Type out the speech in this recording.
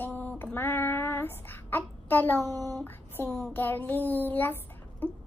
Mas, atalong, singkelilas.